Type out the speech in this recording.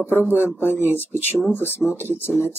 Попробуем понять, почему вы смотрите на